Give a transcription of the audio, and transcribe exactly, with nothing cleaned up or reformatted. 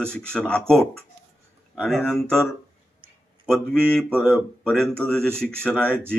शिक्षण अकोट आणि नंतर पदवी प- पर्यंतचं जे शिक्षण आहे जी.